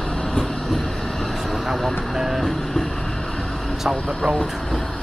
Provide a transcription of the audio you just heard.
So we're now on Talbot Road.